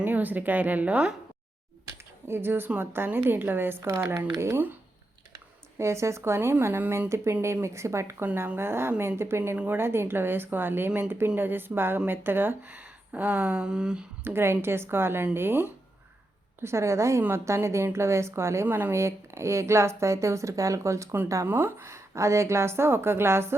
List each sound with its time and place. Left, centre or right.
0.0 s speech: right
2.2 s a woman's voice: right
5.8 s a woman's voice: right
7.4 s a woman's voice: right
8.2 s speech: right
8.5 s a woman's voice: right; by 14.0 s centre
14.3 s speech: right
16.6 s a woman's voice: right
21.4 s a woman's voice: right